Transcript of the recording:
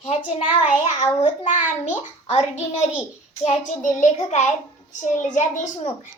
ह्याचे नाव आहे आहोत ना आम्ही ऑर्डिनरी. ह्याचे लेखक आहेत शैलजा देशमुख.